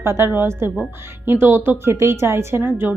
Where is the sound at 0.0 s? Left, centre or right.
Right.